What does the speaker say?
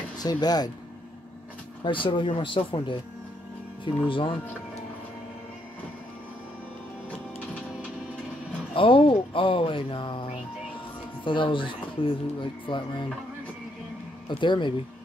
This ain't bad. Might settle here myself one day. If he moves on. Oh, wait, nah. I thought that was clearly like flat land. Up there, maybe.